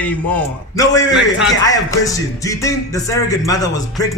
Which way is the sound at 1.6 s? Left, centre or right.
Centre.